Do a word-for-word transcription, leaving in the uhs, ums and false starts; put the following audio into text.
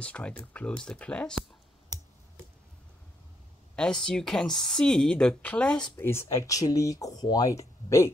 Let's try to close the clasp. As you can see, the clasp is actually quite big.